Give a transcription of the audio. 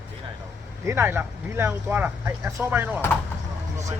4နိုင်လောက်။ 4နိုင်လောက်မီလန်ကိုသွားတာအဲ့အစောပိုင်းတော့။